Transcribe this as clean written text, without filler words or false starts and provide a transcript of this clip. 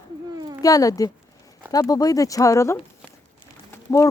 Gel hadi. Gel babayı da çağıralım. Mor.